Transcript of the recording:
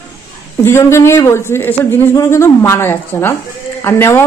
দুজনকে নিয়েই বলছি, এসব জিনিসগুলো কিন্তু মানা যাচ্ছে না আর নেওয়া।